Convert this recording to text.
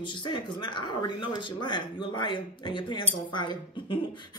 What you're saying, because now I already know that you're lying. You're a liar and your pants on fire.